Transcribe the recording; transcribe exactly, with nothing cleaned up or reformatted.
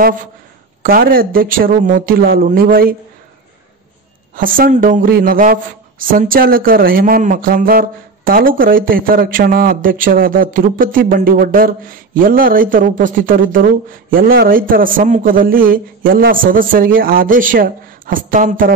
ಕಾರ್ಯಾಧ್ಯಕ್ಷರು ಮೋತಿಲಾಲ್ ಉಣ್ಣಿಬಾಯಿ, ಹಸನ್ ಡೋಂಗ್ರಿ ನದಾಫ್, ಸಂಚಾಲಕ ರೆಹಮಾನ್ ಮಕಾಂದಾರ್, ತಾಲೂಕು ರೈತ ಹಿತರಕ್ಷಣಾ ಅಧ್ಯಕ್ಷರಾದ ತಿರುಪತಿ ಬಂಡಿವಡ್ಡರ್, ಎಲ್ಲ ರೈತರು ಉಪಸ್ಥಿತರಿದ್ದರು. ಎಲ್ಲ ರೈತರ ಸಮ್ಮುಖದಲ್ಲಿ ಎಲ್ಲ ಸದಸ್ಯರಿಗೆ ಆದೇಶ ಹಸ್ತಾಂತರ.